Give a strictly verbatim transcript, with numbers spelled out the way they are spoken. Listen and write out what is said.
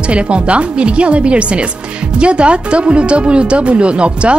Telefondan bilgi alabilirsiniz. Ya da w w w nokta.